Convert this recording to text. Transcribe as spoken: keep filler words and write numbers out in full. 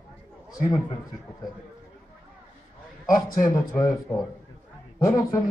siebenundfünfzig Prozent. achtzehnter zwölfter. hundertfünfundsiebzig.